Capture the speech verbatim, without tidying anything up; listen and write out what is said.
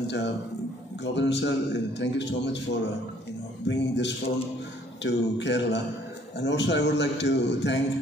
And uh, Governor sir, uh, thank you so much for uh, you know bringing this film to Kerala. And also I would like to thank.